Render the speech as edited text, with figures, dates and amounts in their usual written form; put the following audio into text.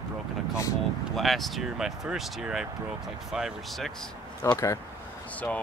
Broken a couple. Last year, my first year, I broke like 5 or 6. Okay. So.